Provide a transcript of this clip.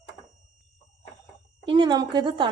ഇനി നമുക്കിത്